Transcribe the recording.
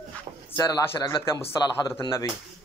سعر ال10 عجلات كام بالصلاة على حضرة النبي؟